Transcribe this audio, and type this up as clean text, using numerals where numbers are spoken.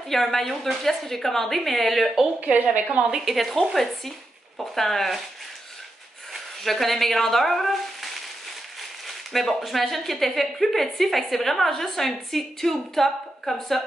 Il y a un maillot deux pièces que j'ai commandé, mais le haut que j'avais commandé était trop petit. Pourtant, je connais mes grandeurs, là. Mais bon, j'imagine qu'il était fait plus petit, fait que c'est vraiment juste un petit tube top comme ça.